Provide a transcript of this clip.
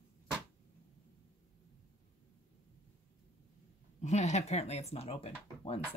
Apparently it's not open. One second.